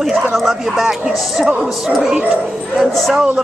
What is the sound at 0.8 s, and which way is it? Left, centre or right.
Speech, centre.